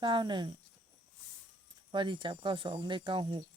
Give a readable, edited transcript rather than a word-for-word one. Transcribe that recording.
91 ว่าที่จับ 92 ได้ 96